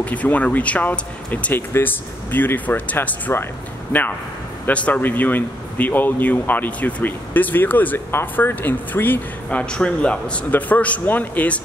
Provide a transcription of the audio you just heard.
If you want to reach out and take this beauty for a test drive. Now, let's start reviewing the all-new Audi Q3. This vehicle is offered in three trim levels. The first one is